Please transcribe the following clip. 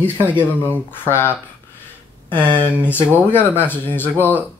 He's kind of giving him crap. And he's like, well, we got a message. And he's like, well,